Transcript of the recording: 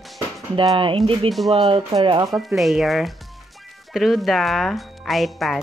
The individual karaoke player through the iPad.